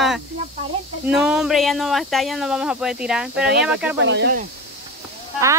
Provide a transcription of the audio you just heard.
No, hombre, ya no va a estar, ya no vamos a poder tirar. Pero ya va a quedar bonito. Ah,